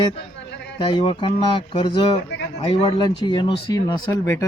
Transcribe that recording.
त्या युवकांना कर्ज आईवडिलांची NOC नसल भेटत.